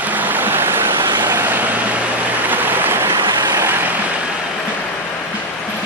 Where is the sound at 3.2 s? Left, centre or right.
Right.